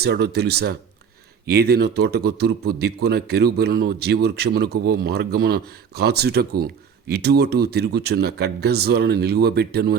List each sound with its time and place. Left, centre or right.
0.0 s a man's voice: right